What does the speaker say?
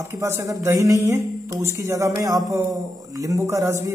आपके पास अगर दही नहीं है तो उसकी जगह में आप नींबू का रस भी।